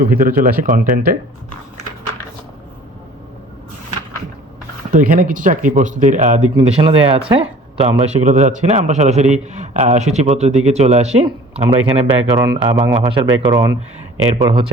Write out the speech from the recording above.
ভিতরে চলে আসি কন্টেন্টে। তো এখানে কিছু চাকরি প্রস্তুতির দিক নির্দেশনা দেওয়া আছে, তো আমরা সেগুলোতে যাচ্ছি না, আমরা সরাসরি সূচিপত্রের দিকে চলে আসি। আমরা এখানে ব্যাকরণ, বাংলা ভাষার ব্যাকরণ, এরপর হচ্ছে।